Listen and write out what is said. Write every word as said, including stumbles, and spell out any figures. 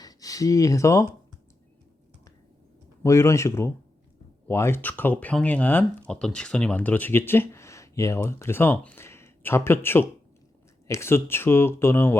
C 해서 뭐 이런 식으로 와이축하고 평행한 어떤 직선이 만들어지겠지? 예, 어, 그래서 좌표축, 엑스축 또는.